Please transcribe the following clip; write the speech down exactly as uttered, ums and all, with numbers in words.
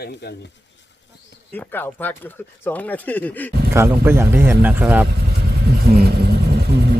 ทิปเก่าพักอยู่สองนาที ขาลงก็อย่างที่เห็นนะครับ อื้อหือ